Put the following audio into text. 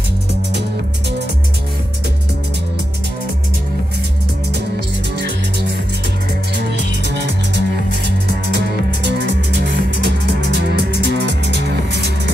Sometimes it's hard to be human.